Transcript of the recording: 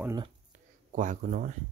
Luôn. Quả của nó này.